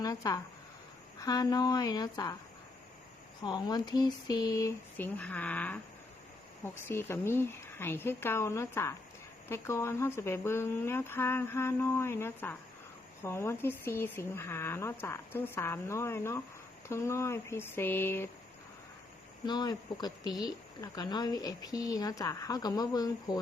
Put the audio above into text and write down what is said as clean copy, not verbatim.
เนาะจ้ะ ฮานอยเนาะจ้ะ ของวันที่ 4 สิงหา 64 ก็มีให้คือเก่าเนาะจ้ะ แต่ก่อนเราจะไปเบิ่งแนวทางฮานอยเนาะจ้ะ ของวันที่ 4 สิงหาเนาะจ้ะ ทั้งสามนอยเนาะ ทั้งนอยพิเศษ นอยปกติ แล้วก็นอย VIP เนาะจ้ะ เฮาก็มาเบิ่งผล